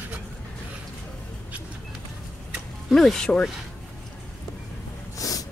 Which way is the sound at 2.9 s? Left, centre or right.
Centre.